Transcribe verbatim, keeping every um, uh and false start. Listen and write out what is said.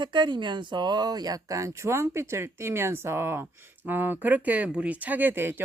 색깔이면서 약간 주황빛을 띠면서 어, 그렇게 물이 차게 되죠.